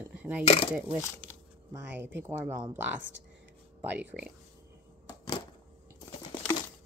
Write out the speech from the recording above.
And I used it with my Pink Watermelon Blast body cream.